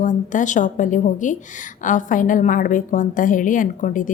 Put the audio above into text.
ಅಂತ ಶಾಪಲ್ಲಿ ಹೋಗಿ ಫೈನಲ್ ಮಾಡಬೇಕು ಅಂತ ಹೇಳಿ ಅಂದ್ಕೊಂಡಿದ್ದೀವಿ.